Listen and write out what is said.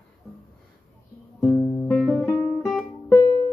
(no speech)